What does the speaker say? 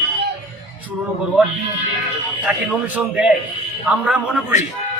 16 নম্বর word BNP তাকে nomination দেয়। আমরা মনে করি।